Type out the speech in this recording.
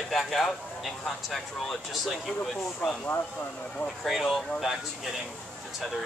Back out and contact roll it just like you would from the cradle back to getting the tether.